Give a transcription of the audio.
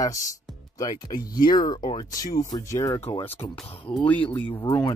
Like a year or two for Jericho has completely ruined.